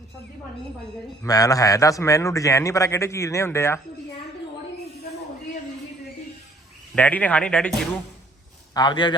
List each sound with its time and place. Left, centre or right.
1.2 s a man's voice: centre
6.9 s speech: centre
8.7 s a man's voice: centre